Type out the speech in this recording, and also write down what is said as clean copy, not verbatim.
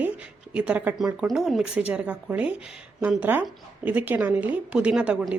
ಈ ಥರ ಕಟ್ ಮಾಡಿಕೊಂಡು ಒಂದು ಮಿಕ್ಸಿ ಜಾರ್ಗೆ ಹಾಕ್ಕೊಳ್ಳಿ. ನಂತರ ಇದಕ್ಕೆ ನಾನಿಲ್ಲಿ ಪುದೀನ ತಗೊಂಡಿದ್ದೀನಿ.